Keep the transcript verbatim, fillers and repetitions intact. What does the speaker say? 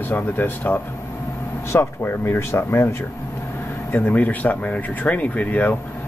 On the desktop software, MeterSight Manager. In the MeterSight Manager training video,